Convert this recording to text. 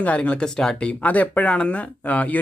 കാര്യങ്ങളൊക്കെ സ്റ്റാർട്ട് ചെയ്യും. അത് എപ്പോഴാണെന്ന് ഈ